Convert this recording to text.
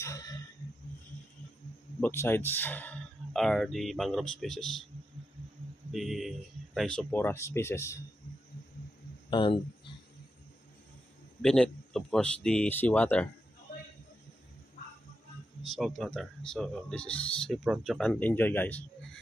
Both sides are the mangrove species, the Rhizophora species, and beneath, of course, the seawater, salt water. So this is seafront you can enjoy, guys.